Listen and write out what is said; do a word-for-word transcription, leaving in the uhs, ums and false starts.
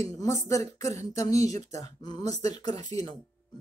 مصدر الكره انت منين جبته؟ مصدر الكره فينه؟